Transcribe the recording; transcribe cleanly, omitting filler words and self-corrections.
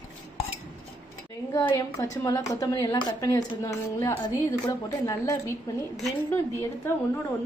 வெங்காயம், பச்சை மிளகா, கொத்தமல்லி எல்லாம் கட் பண்ணி வச்சுருந்தாங்களே, அதையும் இது கூட போட்டு நல்லா பீட் பண்ணி ரெண்டும் இப்படி எடுத்தால் ஒன்றோட ஒன்று.